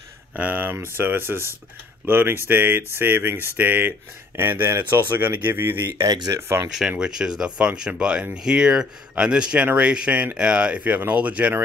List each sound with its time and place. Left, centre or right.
0.4 s speech: right
6.3 s speech: right
7.0 s speech: centre